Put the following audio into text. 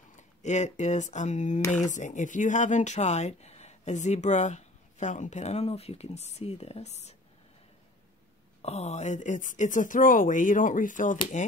It is amazing. If you haven't tried a Zebra fountain pen, I don't know if you can see this. Oh, it's a throwaway. You don't refill the ink.